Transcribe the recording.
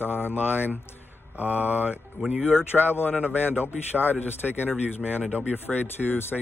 Online. When you are traveling in a van, don't be shy to just take interviews, man, and don't be afraid to say